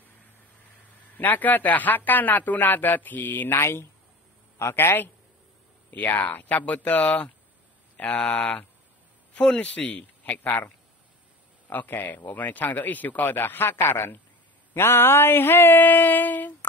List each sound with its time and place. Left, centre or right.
1.1 s a man's voice: left
3.5 s a man's voice: left
5.9 s a man's voice: left
10.3 s a man's voice: left
11.7 s a man's voice: left
14.7 s a sound: left